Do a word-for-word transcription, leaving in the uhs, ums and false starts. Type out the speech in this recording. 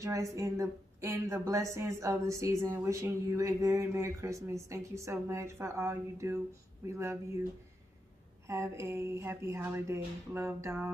Rejoice in the in the blessings of the season. Wishing you a very Merry Christmas. Thank you so much for all you do. We love you. Have a happy holiday. Love, Dom.